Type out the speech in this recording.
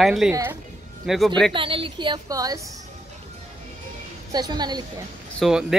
Finally मेरे को break मैंने लिखी है, ऑफ कोर्स, सच में मैंने लिखी है। सो।